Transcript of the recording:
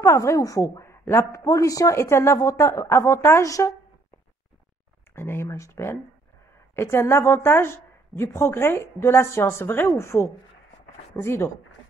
Par vrai ou faux. La pollution est un avantage du progrès de la science. Vrai ou faux? نزيدو.